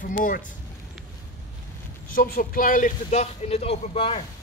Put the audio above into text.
Vermoord. Soms op klaarlichte dag in het openbaar.